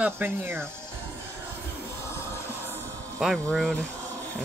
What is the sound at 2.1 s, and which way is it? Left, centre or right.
Music, left.